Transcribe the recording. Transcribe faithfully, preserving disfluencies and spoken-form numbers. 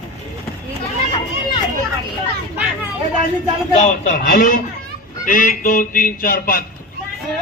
जाऊ चला. हॅलो, एक, दोन, तीन, चार, पाच.